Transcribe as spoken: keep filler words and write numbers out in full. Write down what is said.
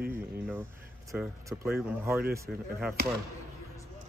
You know, to, to play my hardest and, and have fun.